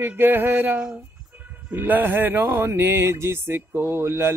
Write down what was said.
गहरा, लहरों ने जिसको।